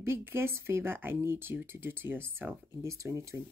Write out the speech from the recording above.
Biggest favor I need you to do to yourself in this 2020.